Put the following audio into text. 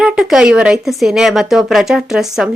ಕರ್ನಾಟಕ ಯುವ ರೈತ ಸೇನೆ ಮತ್ತು ಪ್ರಜಾ ಟ್ರಸ್ಟ್.